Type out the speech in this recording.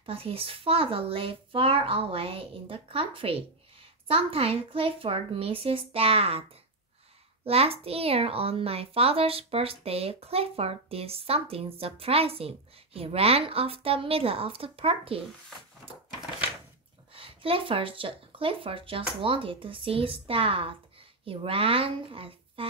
But his father lived far away in the country. Sometimes Clifford misses Dad. Last year on my father's birthday, Clifford did something surprising. He ran off the middle of the party. Clifford just wanted to see his dad. He ran as